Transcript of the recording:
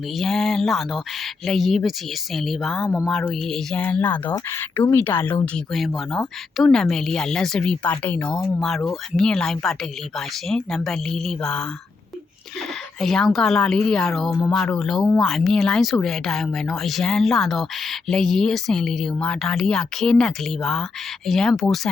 အရန်လှတော့လက်ရေးပကြီးအစင်လေးပါမမတို့ရေ။အရန်လှတော့2မီတာလုံချည်ကွင်းပေါ့နော်။သူ့နာမည်လေးက luxury ပါတိတ်နော်မမတို့။အမြင့်လိုင်းပါတိတ်လေးပါရှင်။နံပါတ်4လေးပါ။အယောင်ကာလာလေးတွေကတော့မမတို့လုံးဝအမြင့်လိုင်းဆိုတဲ့အတိုင်းပဲနော်။အရန်လှတော့လက်ရေးအစင်လေးတွေကိုမှဒါလေးကခဲနက်ကလေးပါ။အရန်ဘိုးဆန်။